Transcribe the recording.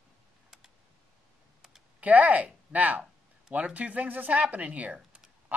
Okay, now, one of two things is happening here.